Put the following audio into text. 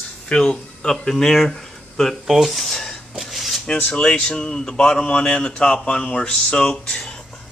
Filled up in there, but both insulation, the bottom one and the top one, were soaked.